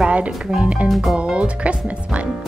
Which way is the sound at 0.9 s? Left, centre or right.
Centre.